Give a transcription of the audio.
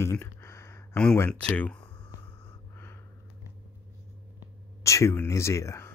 And we went to Tunisia.